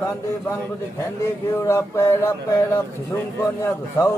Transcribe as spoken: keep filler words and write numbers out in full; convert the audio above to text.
Kandi bang di khendi kiu rap kai rap kai rap silung konya sau.